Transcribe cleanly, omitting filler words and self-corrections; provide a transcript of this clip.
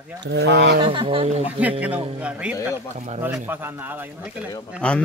Tres rollos de camarones. No les pasa nada. Yo no sé qué les pasa.